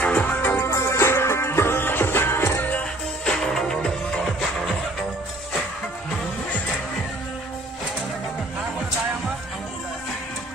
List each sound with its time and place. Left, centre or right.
0.0 s music: left
2.6 s music: left
3.3 s music: centre